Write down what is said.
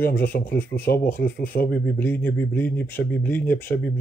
Że są Chrystusowo, Chrystusowi, biblijnie, biblijni, przebiblijnie, przebiblijni.